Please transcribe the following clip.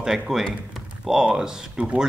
Echoing, pause to hold.